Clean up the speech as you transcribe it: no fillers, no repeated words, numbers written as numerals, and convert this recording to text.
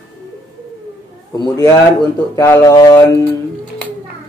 Kemudian untuk calon.